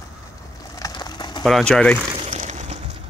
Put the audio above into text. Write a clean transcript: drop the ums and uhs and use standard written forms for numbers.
Well done, Jodie.